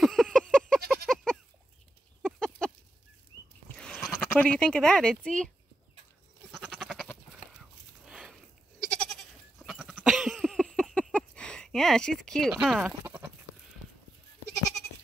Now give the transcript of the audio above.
What do you think of that, Itzy? Yeah, she's cute, huh?